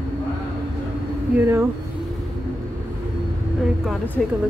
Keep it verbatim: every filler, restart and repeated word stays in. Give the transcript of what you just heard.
You know, I've got to take a look.